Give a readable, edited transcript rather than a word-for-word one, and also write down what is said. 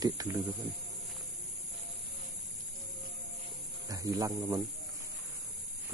Dulu teman. Nah, hilang teman.